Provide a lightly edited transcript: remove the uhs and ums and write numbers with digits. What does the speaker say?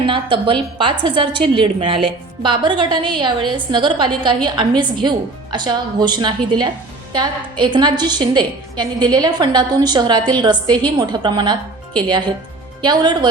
यांना तब्बल 5000चे लीड मिळाले. बाबर गटाने यावेळेस नगरपालिकाही आम्हीच घेऊ अशा घोषणाही दिल्या. त्यात एकनाथजी शिंदे यांनी दिलेल्या फंडातून शहरातील रस्तेही मोठ्या प्रमाणात केले आहेत. याउलट.